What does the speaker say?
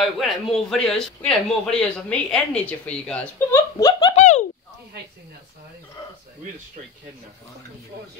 We're gonna have more videos. We're gonna have more videos of me and Nedja for you guys. Whoop, whoop, whoop, whoop, whoop. He hates being outside. He's a pussy. We had a stray cat in our house.